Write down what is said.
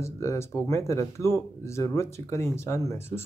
سپوږمۍ ته د تلو ضرورت چې کله انسان محسوس.